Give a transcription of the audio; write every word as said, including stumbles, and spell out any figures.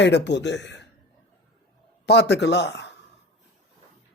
ஆயிட போகுது, பார்த்துக்கலாம்.